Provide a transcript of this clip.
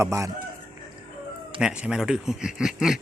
ลับบ้าน เนี่ยใช่ไหมเราดื้อ